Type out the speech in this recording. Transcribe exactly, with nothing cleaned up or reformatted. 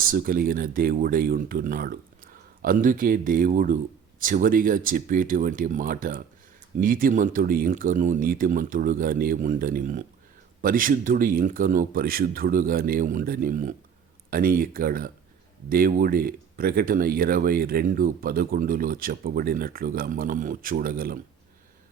కలిగిన దేవుడై ఉంటున్నాడు. అందుకే దేవుడు చివరిగా చెప్పేటువంటి మాట, నీతిమంతుడు ఇంకనూ నీతిమంతుడుగానే ఉండనిమ్ము, పరిశుద్ధుడు ఇంకనూ పరిశుద్ధుడుగానే ఉండనిమ్ము అని ఇక్కడ దేవుడే ప్రకటన ఇరవై రెండు పదకొండులో చెప్పబడినట్లుగా మనము చూడగలం.